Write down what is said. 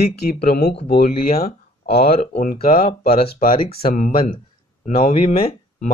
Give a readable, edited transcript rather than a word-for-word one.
की प्रमुख बोलियां और उनका पारस्परिक संबंध। नौवीं में।